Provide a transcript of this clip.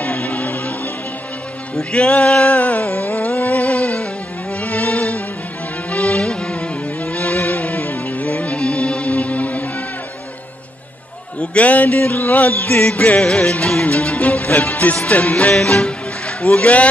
وجاني الرد جاني ولقيتها بتستناني. وجاني.